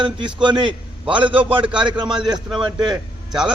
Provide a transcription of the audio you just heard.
తీసుకొని వాళ్ళతో పాటు కార్యక్రమాలు చేస్తున్నామంటే చాలా.